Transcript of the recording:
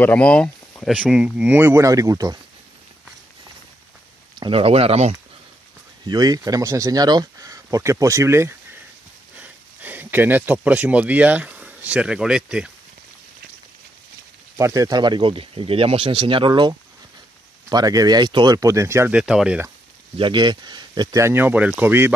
Ramón es un muy buen agricultor. Enhorabuena, Ramón. Y hoy queremos enseñaros por qué es posible que en estos próximos días se recolecte parte de este albaricoque. Y queríamos enseñároslo para que veáis todo el potencial de esta variedad, ya que este año por el COVID.